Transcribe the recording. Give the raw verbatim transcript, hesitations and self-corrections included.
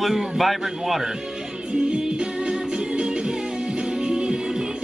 Blue, vibrant water.